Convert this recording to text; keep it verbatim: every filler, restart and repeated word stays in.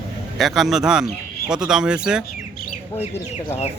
একান্ন ধান কত দাম হয়েছে? পঁয়ত্রিশ টাকা।